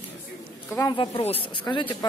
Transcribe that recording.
К вам вопрос. Скажите,